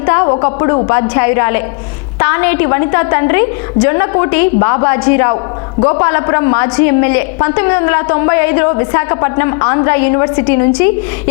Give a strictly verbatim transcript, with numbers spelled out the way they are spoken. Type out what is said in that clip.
ఒకప్పుడు ఉపాధ్యాయురాలే. తానేటి వనిత తండ్రి జొన్నకూటి బాబాజీరావు గోపాలపురం మాజీ ఎమ్మెల్యే. పంతొమ్మిది వందల తొంభై ఐదులో విశాఖపట్నం ఆంధ్ర యూనివర్సిటీ నుంచి.